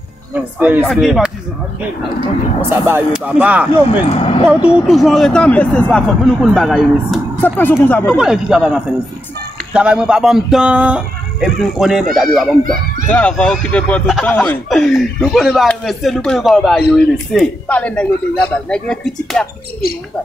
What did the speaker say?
Respè, respè. Patizan, Konsa bagay yo ye, papa. Yo, man. Ou toujou an reta, man. Mesye, se pa fòt mwen, nou konn bagay yo, mesye. Sa k pase konsa, Nou konnen ki travay m ap fè, mesye. Travay mwen pa ban m tan, epi nou konnen medam yo pa ban m tan. Travay okipe pran tout tan, wi. Nou konnen bagay yo, mesye, nou konnen kòman bagay yo ye, mesye. Pale nèg yo deja, baz. Nèg yo kritike ap kritike nou, wi, baz.